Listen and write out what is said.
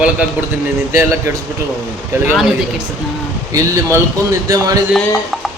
ಒಳಕಾಗ್ಬಿಡ್ತೀನಿ, ನಿದ್ದೆ ಎಲ್ಲ ಕೆಡಿಸ್ಬಿಟ್ಟು ಕೆಳಗೆ ನಾನು ನಿದ್ದೆ ಮಲಗಿದ್ದೀನಿ. ಕೆಡ್ಸಿದ್ನಾ? ಇಲ್ಲಿ ಮಲ್ಕೊಂಡು ನಿದ್ದೆ ಮಾಡಿದ್ದೀನಿ.